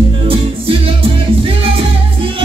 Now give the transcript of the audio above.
Still away, still away.